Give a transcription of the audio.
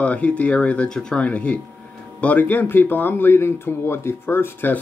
heat the area that you're trying to heat. But again, people, I'm leaning toward the first test.